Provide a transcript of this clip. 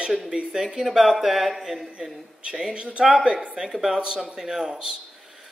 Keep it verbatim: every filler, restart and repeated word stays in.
Shouldn't be thinking about that, and, and change the topic. Think about something else.